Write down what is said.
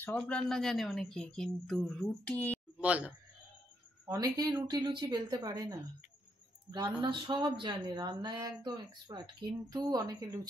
সব রান্না জানে অনেকে, কিন্তু রুটি বলো। অনেকেই রুটি লুচি বেলতে পারে না। রান্না সব জানে, রান্নায় একদম এক্সপার্ট, কিন্তু অনেকে লুচি।